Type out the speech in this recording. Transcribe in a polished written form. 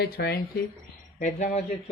6 ইঞ্চি, এর দাম আছে।